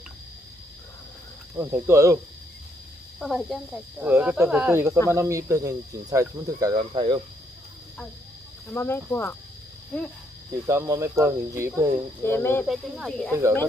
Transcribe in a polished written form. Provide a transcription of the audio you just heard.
Thấy tuổi luôn. Ờ, chân thấy tuổi. Cái tên thấy tuổi thì có sao mà nó mi bên chính sai chúng thực cả đoàn thay không? Mà mấy cô. Chỉ sao mà mấy cô thì chỉ bên. Chị mấy bên tính nói chị. Bây giờ.